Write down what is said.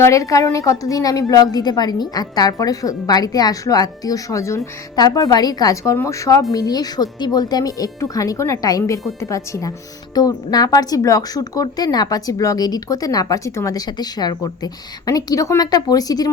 জ্বরের কারণে কতদিন আমি ব্লগ দিতে পারিনি, আর তারপরে বাড়িতে আসলো আত্মীয় স্বজন, তারপর বাড়ির কাজকর্ম সব মিলিয়ে সত্যি বলতে আমি একটু খানিকও না টাইম বের করতে পারছি না। তো না পারছি ব্লগ শ্যুট করতে, না পারছি ব্লগ এডিট করতে, না পারছি তোমাদের সাথে শেয়ার করতে, মানে কীরকম একটা পরিস্থিতির।